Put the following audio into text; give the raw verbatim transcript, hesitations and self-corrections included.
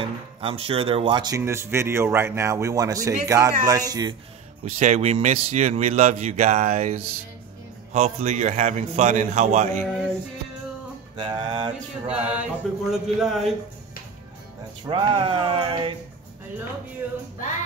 I'm sure they're watching this video right now. We want to say God bless you. We say we miss you and we love you guys. Hopefully you're having fun in Hawaii. Miss you. That's Miss you right. guys. Happy fourth of July. That's right. I love you. Bye.